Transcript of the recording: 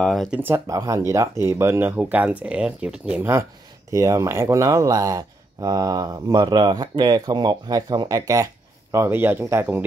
Chính sách bảo hành gì đó thì bên Hukan sẽ chịu trách nhiệm ha. Thì mã của nó là MRHD0120AK. Rồi bây giờ chúng ta cùng đi.